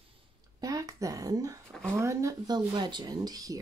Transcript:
Back then, on the legend here,